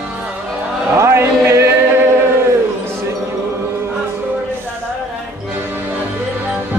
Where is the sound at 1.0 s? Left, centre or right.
Right.